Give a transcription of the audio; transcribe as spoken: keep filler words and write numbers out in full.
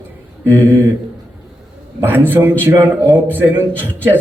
예, 만성질환 없애는 첫째.